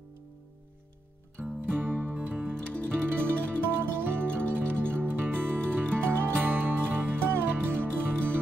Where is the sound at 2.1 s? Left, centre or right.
Right.